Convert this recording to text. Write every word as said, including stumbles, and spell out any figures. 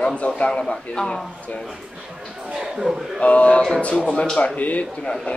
Ramzo tlang lamah khi ania chuan kan chhungkaw member hi tunah hian.